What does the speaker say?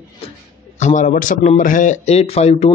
हमारा WhatsApp number है 852।